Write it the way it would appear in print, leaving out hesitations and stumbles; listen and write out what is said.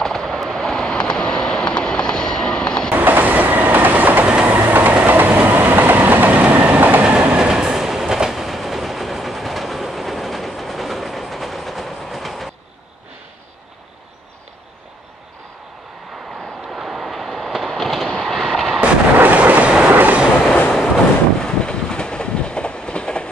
(no speech)